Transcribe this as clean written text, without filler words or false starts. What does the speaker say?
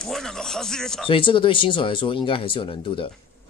所以这个对新手来说应该还是有难度的。